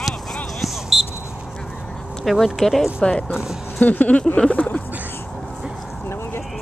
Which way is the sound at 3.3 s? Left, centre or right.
Centre.